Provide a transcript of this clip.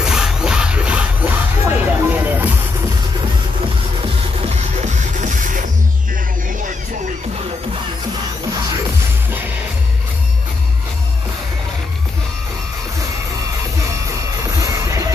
Wait a minute.